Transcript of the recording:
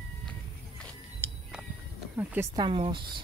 Aquí estamos.